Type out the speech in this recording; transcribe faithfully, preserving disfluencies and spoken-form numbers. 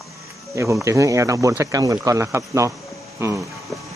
เดี๋ยวผมจะให้แอลทางบนสักกำกันก่อนนะครับเนาะอืม